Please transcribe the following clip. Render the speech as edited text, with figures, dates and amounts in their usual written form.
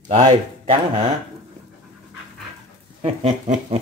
Đây, cắn hả?